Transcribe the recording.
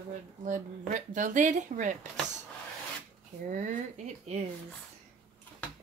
The lid ripped. Here it is.